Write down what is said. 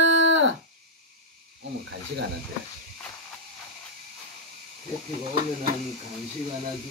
오면 간식 하나 줘야지. 해피가 오면은 간식 하나.